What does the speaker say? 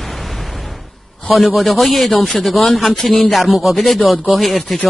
خانواده های اعدام شدگان همچنین در مقابل دادگاه ارتجاع.